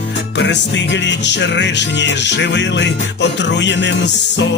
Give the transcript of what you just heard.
Перестиглі черешні живили отруєним соком.